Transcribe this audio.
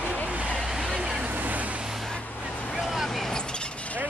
It's real obvious.